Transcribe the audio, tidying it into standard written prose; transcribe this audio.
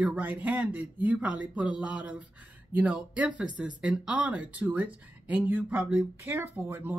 You're right-handed, you probably put a lot of, you know, emphasis and honor to it, and you probably care for it more.